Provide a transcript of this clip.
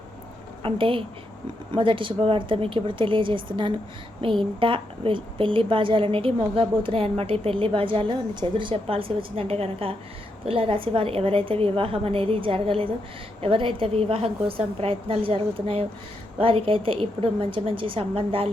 అంటే మొదటి శుభవార్త మీకు ఇప్పుడు తెలియజేస్తున్నాను. మీ ఇంట పెళ్లి బాజాలు అనేవి మోగబోతున్నాయి అన్నమాట. ఈ పెళ్లి బాజాలు చెదురు చెప్పాల్సి వచ్చిందంటే కనుక తులారాశి వారు ఎవరైతే వివాహం అనేది జరగలేదో, ఎవరైతే వివాహం కోసం ప్రయత్నాలు జరుగుతున్నాయో వారికైతే ఇప్పుడు మంచి మంచి సంబంధాలు.